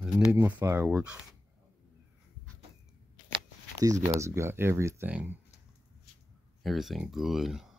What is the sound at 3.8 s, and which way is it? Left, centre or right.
Speech, centre.